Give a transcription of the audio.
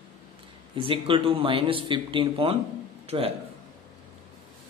Is equal to minus 15 upon 12.